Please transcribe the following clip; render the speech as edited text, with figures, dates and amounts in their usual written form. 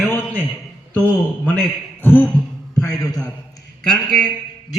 હોત ને તો મને ખૂબ ફાયદો થાત, કારણ કે.